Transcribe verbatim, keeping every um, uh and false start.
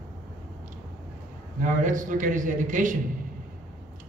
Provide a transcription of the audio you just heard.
Now let's look at his education.